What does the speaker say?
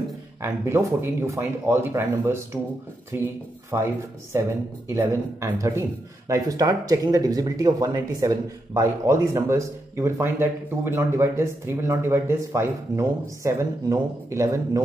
And below 14 you find all the prime numbers 2, 3, 5, 7, 11 and 13. Now if you start checking the divisibility of 197 by all these numbers, you will find that 2 will not divide this, 3 will not divide this, 5 no, 7 no, 11 no.